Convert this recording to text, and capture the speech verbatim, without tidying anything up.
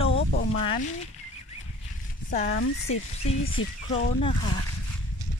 โลประมาณ สามสิบสี่สิบโครนนะคะ